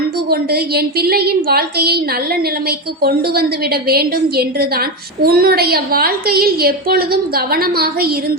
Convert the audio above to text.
அன்பு கொண்டு என் பிள்ளையின் வாழ்க்கையை நல்ல நிலைமைக்கு கொண்டு வந்துவிட வேண்டும் என்றுதான் உன்னுடைய வாழ்க்கையில் எப்பொழுதும் கவனமாக இருந்து.